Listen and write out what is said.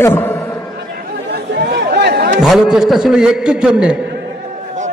ভালো চেষ্টা ছিল একটুর জন্যে।